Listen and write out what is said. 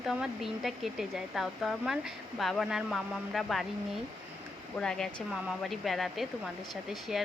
তো আমার দিনটা কেটে যায়। তাও তো আমার বাবান আর মামামরা বাড়ি নেই, ওরা গেছে মামা বাড়ি বেড়াতে। তোমাদের সাথে শেয়ার।